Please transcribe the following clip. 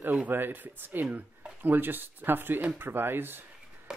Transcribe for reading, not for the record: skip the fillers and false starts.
Over, it fits in. We'll just have to improvise.